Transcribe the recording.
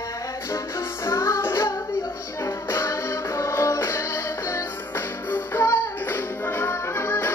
Imagine the sound of the ocean. I am more than this.